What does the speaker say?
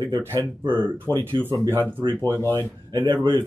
Think they're 10 for 22 from behind the three-point line, and everybody was